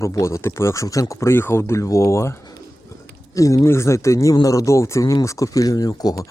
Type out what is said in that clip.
Роботу. Типу, як Шевченко приїхав до Львова і не міг знайти ні в народовців, ні москофілів, ні в кого.